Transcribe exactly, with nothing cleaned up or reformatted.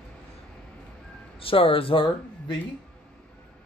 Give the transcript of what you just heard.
Charizard V.